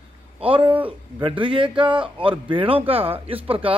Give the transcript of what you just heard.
और गडरिये का और भेड़ों का इस प्रकार।